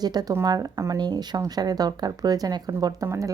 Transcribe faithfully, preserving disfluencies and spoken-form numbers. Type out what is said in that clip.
যেটা তোমার মানে সংসারে দরকার প্রয়োজন এখন বর্তমানে।